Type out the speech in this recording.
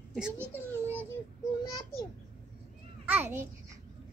दीदी, तुम मेरे स्कूल में आती हो? अरे।